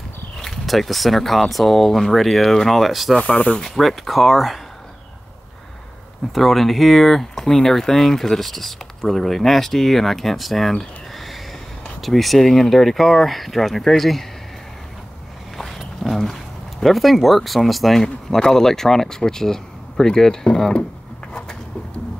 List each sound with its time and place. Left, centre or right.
0.4 s speech: centre
3.2 s speech: left
3.6 s speech: centre
6.3 s speech: centre
10.7 s a sound: centre
12.0 s speech: centre
15.5 s a sound: centre
16.8 s speech: centre
21.3 s a sound: centre